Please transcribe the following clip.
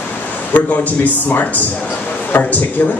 We're going to be smart, articulate.